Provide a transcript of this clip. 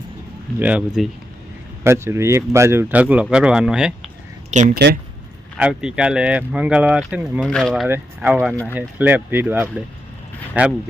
આ બધી કચરું એક બાજુ ઢગલો કરવાનો છે, કેમ કે આવતીકાલે મંગળવાર છે ને, મંગળવારે આવવાના છે સ્લેબ ભીડું આપણે ધાબુ.